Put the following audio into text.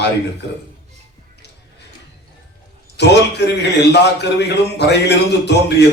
மாறி நிற்கிறது. தோல் கருவிகள், எல்லா கருவிகளும் பறையிலிருந்து தோன்றியது.